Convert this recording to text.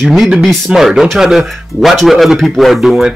You need to be smart. Don't try to watch what other people are doing.